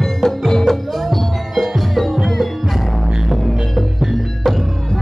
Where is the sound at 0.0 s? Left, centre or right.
Centre.